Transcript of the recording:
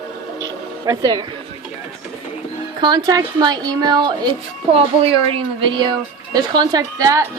Right there. Contact my email. It's probably already in the video. Just contact that.